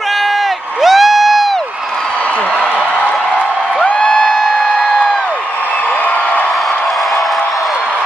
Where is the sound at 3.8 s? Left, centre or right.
Left.